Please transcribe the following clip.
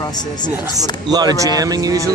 Process. A lot of jamming usually.